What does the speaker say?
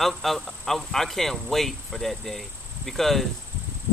I can't wait for that day because.